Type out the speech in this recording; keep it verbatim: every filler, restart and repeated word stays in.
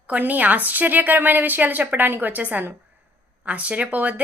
కొన్ని ఆశ్చర్యకరమైన విషయాలు చెప్పడానికి వచ్చేసాను. ఆశ్చర్యపోవద్దే.